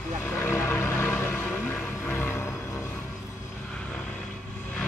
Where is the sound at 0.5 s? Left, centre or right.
Left.